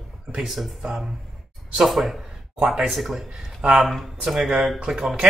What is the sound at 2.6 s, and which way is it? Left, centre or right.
Speech, centre.